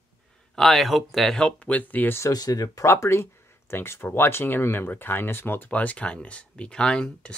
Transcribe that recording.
I hope that helped with the associative property. Thanks for watching, and remember, kindness multiplies kindness. Be kind to